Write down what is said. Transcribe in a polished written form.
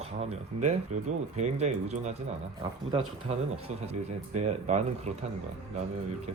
과하면. 근데 그래도 굉장히 의존하진 않아. 나쁘다 좋다는 없어 사실. 이제 나는 그렇다는 거야. 나는 이렇게.